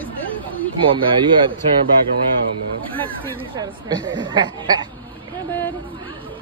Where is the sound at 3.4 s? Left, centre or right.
Centre.